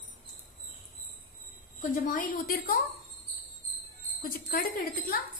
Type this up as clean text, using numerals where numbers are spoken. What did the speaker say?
கொஞ்சம் ஆயில் ஊத்திருக்கோம். கொஞ்சம் கடுகு எடுத்துக்கலாம்.